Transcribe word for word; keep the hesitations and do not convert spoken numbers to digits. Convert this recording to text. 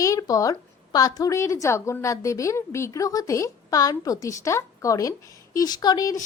এরপর পাথরের জগন্নাথ দেবের বিগ্রহতে প্রাণ প্রতিষ্ঠা করেন ইস্কনের।